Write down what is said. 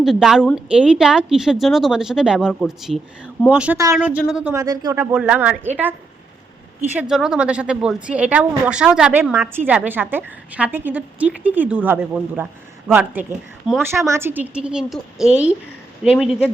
কিন্তু দারুণ। এইটা কিসের জন্য তোমাদের সাথে ব্যবহার করছি? মশা তাড়ানোর জন্য তো তোমাদেরকে ওটা বললাম, আর এটা কিসের জন্য তোমাদের সাথে বলছি, এটাও মশাও যাবে, মাছি যাবে, সাথে সাথে কিন্তু টিকটিকি দূর হবে বন্ধুরা ঘর থেকে। মশা মাছি টিকটিকি কিন্তু এই রেমেডিতে।